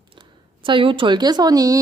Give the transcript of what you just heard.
자, 요 절개선이